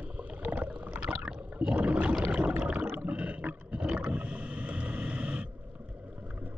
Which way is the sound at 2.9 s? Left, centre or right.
Right.